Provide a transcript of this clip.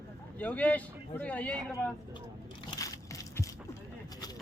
योगेश कुठे गेला? ये इकडे बा.